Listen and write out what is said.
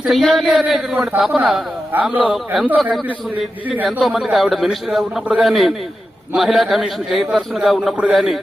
చెయ్యాలి అనేటటువంటి తపన ఆమెలో ఎంతో కనిపిస్తుంది. నిజంగా ఎంతో మందికి ఆవిడ మినిస్టర్ గా ఉన్నప్పుడు గానీ, మహిళా కమిషన్ చైర్పర్సన్ గా ఉన్నప్పుడు గానీ.